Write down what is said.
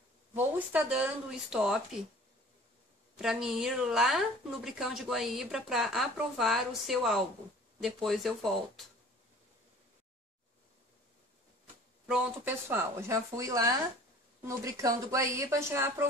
Vou estar dando um stop para mim ir lá no Bricão de Guaíba para aprovar o seu álbum. Depois eu volto. Pronto, pessoal, já fui lá no Bricão do Guaíba, já aprovei.